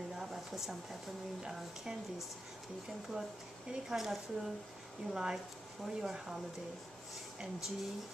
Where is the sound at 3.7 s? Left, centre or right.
Centre.